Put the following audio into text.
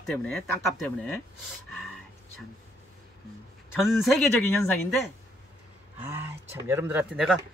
때문에, 땅값 때문에. 아, 참. 전 세계적인 현상인데, 아, 참 여러분들한테 내가.